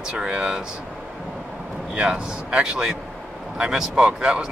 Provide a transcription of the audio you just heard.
Answer is yes. Actually, I misspoke. That was